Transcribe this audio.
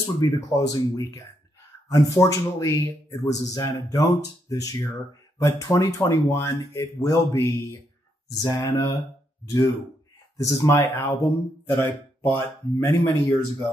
Would be the closing weekend. Unfortunately, it was a Xanadon't this year, but 2021, it will be Xanadu. This is my album that I bought many, many years ago.